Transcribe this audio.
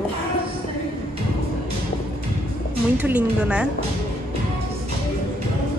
Muito lindo, né?